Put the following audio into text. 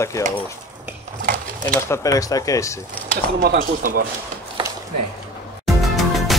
Takia uusi. En osta pelkästään keissiä. Tässä on, mä otan custom board. Niin.